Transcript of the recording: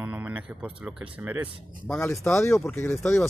Un homenaje puesto lo que él se merece. Van al estadio porque el estadio va a